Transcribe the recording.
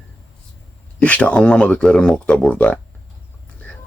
İşte anlamadıkları nokta burada.